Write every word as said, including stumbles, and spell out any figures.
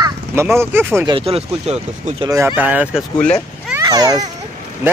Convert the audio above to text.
मम्मा को क्यों फ़ोन करे? चलो स्कूल चलो, तो स्कूल चलो। यहाँ पे आयांश का स्कूल है। आयांश।